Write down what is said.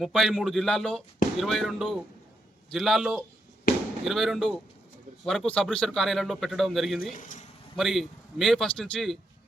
33 జిల్లాల్లో 22 జిల్లాల్లో 22 వరకు సబ్ రిజిస్టర్ కార్యాలయంలో పెట్టడం జరిగింది. మరి మే 1 నుంచి.